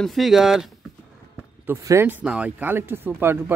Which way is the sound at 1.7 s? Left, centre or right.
Right.